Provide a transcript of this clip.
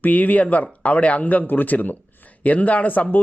PV Anwar അവിടെ അംഗം കുറിച്ചിരുന്നു. എന്താണ് സംഭവിച്ചത്?